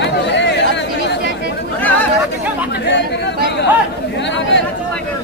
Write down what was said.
अब सिर्फ जाए चाहे कुछ।